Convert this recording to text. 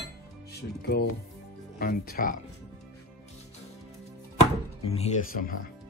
should go on top in here somehow.